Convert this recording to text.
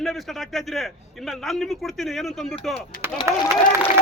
ಎಣ್ಣೆ ಬಿಸ್ಕೆಟ್ ಹಾಕ್ತಾ ಇದ್ರಿ, ಇನ್ಮೇಲೆ ನಾನು ನಿಮ್ಗೆ ಕೊಡ್ತೀನಿ ಏನು ಅಂತಂದ್ಬಿಟ್ಟು.